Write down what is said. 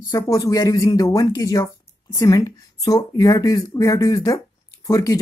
Suppose we are using the 1 kg of cement, so we have to use the 4 kg.